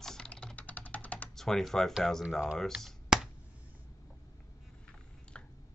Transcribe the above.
$25,000.